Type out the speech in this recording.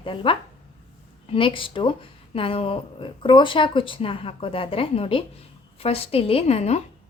ಅಲ್ವಾ? ನೆಕ್ಸ್ಟು ನಾನು ಕ್ರೋಶ ಕುಚ್ಚನ್ನ ಹಾಕೋದಾದರೆ ನೋಡಿ, ಫಸ್ಟ್ ಇಲ್ಲಿ ನಾನು.